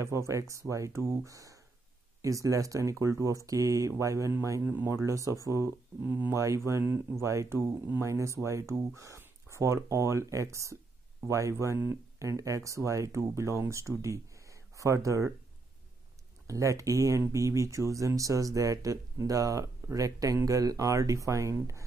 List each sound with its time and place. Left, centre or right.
0.0 s speech: right
6.3 s speech: right
16.4 s speech: right